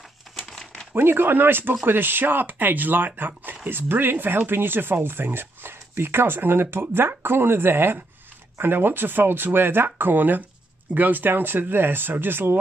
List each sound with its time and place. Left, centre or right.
0.4 s crumpling: centre
0.9 s speech: right